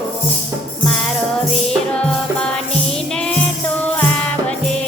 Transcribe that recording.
મારો વીરો બનીને તું આવજે.